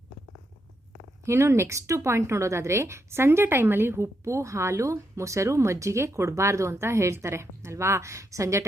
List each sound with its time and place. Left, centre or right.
1.2 s a woman's voice: right